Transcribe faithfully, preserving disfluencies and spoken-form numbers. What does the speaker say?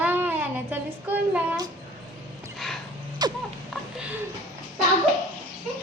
आणि चालली स्कूलला.